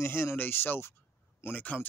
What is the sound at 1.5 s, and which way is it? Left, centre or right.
Speech, left.